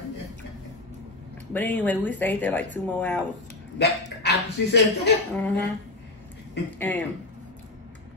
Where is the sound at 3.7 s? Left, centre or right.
Left.